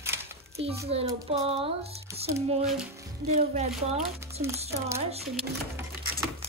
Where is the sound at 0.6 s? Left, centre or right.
Centre.